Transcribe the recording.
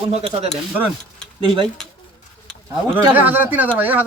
কোন হকে সাথে দেন। ধরুন। দেখি ভাই। ধরুন, 1000 3000 ভাই।